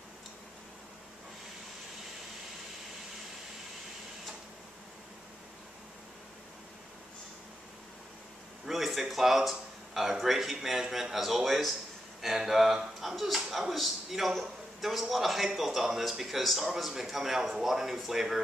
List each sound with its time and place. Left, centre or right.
8.6 s speech: centre